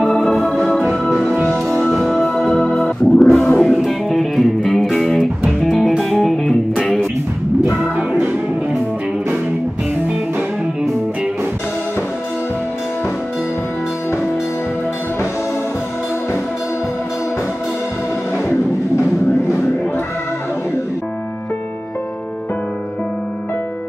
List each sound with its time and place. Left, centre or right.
0.1 s organ: centre
1.5 s music: centre
6.7 s music: left